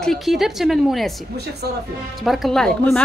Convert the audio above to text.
liquide بثمن مناسب. ماشي خسارة فيهم. تبارك الله عليك. المهم.